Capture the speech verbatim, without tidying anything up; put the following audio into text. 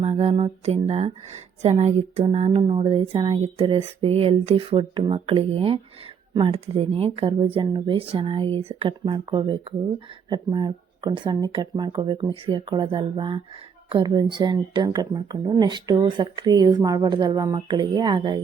ಮಗನೂ ತಿಂದ, ಚೆನ್ನಾಗಿತ್ತು. ನಾನು ನೋಡಿದೆ, ಚೆನ್ನಾಗಿತ್ತು recipe. Healthy food ಮಕ್ಕಳಿಗೆ ಮಾಡ್ತಿದ್ದೀನಿ. ಕರ್ಬೂಜ ಹಣ್ಣು ಭೀ ಚೆನ್ನಾಗಿ ಕಟ್ ಮಾಡ್ಕೋಬೇಕು. ಕಟ್ ಮಾಡ್ಕೊಂಡು ಸಣ್ಣಗೆ ಕಟ್ ಮಾಡ್ಕೋಬೇಕು, ಮಿಕ್ಸಿಗೆ ಹಾಕ್ಕೊಳ್ಳೋದಲ್ವಾ. ಕರ್ಬೂಜ ಹಣ್ಣು ಕಟ್ ಮಾಡಿಕೊಂಡು ನೆಕ್ಸ್ಟು ಸಕ್ಕರೆ ಯೂಸ್ ಮಾಡಬಾರ್ದಲ್ವ ಮಕ್ಕಳಿಗೆ, ಹಾಗಾಗಿ.